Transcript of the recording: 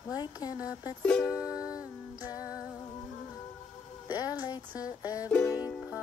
Waking up at sundown, they're late to every party.